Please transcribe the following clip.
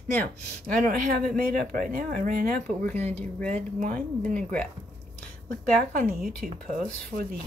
Now, I don't have it made up right now. I ran out, but we're going to do red wine vinaigrette. Look back on the YouTube post for the